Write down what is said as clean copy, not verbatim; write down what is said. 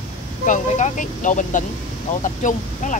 Cần phải có cái độ bình tĩnh, độ tập trung rất là.